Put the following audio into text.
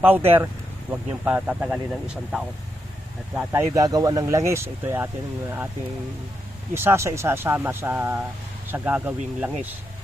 Powder, huwag niyong patatagalin ng isang taon. At tayo gagawa ng langis, ito ay ating isa sa isasama sa gagawing langis.